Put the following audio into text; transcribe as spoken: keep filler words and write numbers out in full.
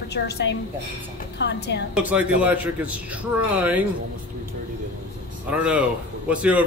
Temperature, same content. Looks like the electric is trying. Almost three thirty, the other one's like I don't know. What's the over?